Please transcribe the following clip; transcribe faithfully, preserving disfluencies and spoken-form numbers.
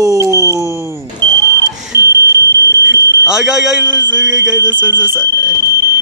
Ah, guys, guys, guys, guys, guys.